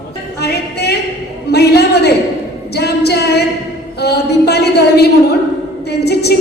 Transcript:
आहेत ते महिलामध्ये ज्या आमच्या आहेत दीपाली दळवी म्हणून, त्यांचे चिन्ह.